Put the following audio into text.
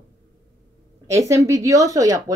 Es envidioso y